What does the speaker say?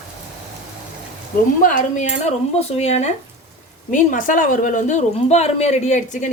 ரொம்ப அருமையான ரொம்ப சுவையான மீன் மசாலா வறுவல் வந்து ரொம்ப அருமையாக ரெடி ஆகிடுச்சுங்க.